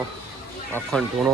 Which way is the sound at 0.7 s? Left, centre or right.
Centre.